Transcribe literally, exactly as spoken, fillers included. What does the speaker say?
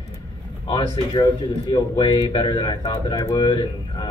Honestly, drove through the field way better than I thought that I would, and uh,